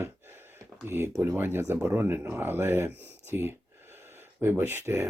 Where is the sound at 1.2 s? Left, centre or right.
Right.